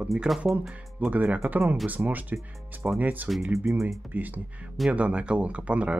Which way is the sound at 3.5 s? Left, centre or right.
Right.